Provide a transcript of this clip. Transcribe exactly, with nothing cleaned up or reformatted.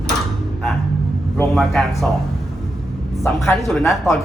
อ่ะลงมากลางศอก สำคัญที่สุดเลยนะตอน